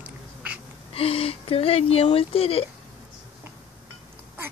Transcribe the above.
Go ahead, you almost did it.